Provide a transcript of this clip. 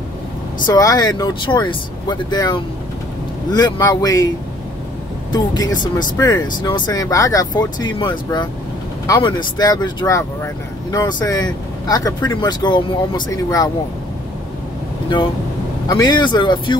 So I had no choice but to damn limp my way through getting some experience, you know what I'm saying? But I got 14 months, bro. I'm an established driver right now. You know what I'm saying? I could pretty much go almost anywhere I want. You know? I mean, there's a few